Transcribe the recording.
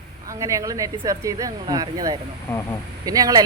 അങ്ങനെ ഞങ്ങൾ net search ചെയ്ത് ഞങ്ങൾ അറിഞ്ഞതായിരുന്നു. പിന്നെ ഞങ്ങൾ.